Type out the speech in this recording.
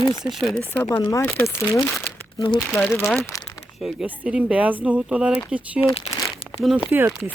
İse şöyle Saban markasının nohutları var. Şöyle göstereyim. Beyaz nohut olarak geçiyor. Bunun fiyatı